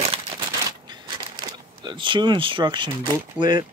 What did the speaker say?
The two instruction booklet.